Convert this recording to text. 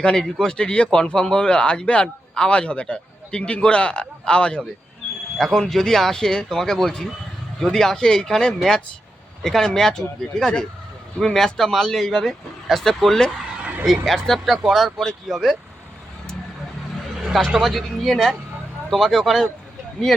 এখানে রিকোয়েস্টে দিয়ে কনফার্মভাবে আসবে আর আওয়াজ হবে, একটা টিং টিং করে আওয়াজ হবে। এখন যদি আসে, তোমাকে বলছি, যদি আসে এইখানে ম্যাচ, এখানে ম্যাচ উঠবে, ঠিক আছে? তুমি ম্যাচটা মারলে, এইভাবে অ্যাকসেপ্ট করলে, এই অ্যাকসেপ্টটা করার পরে কী হবে, কাস্টমার যদি নিয়ে নেয়, তোমাকে ওখানে নিয়ে।